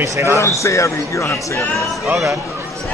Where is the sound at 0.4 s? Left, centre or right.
Left.